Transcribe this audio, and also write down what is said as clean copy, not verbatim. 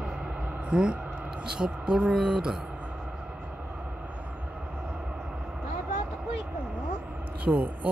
うん、札幌だよ。だいぶあとこ行くの？そう。